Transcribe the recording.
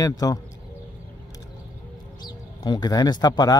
Como que también está parado.